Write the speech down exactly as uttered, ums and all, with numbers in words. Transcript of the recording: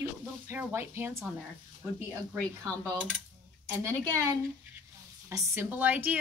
Little pair of white pants on there would be a great combo. And then again, a simple idea.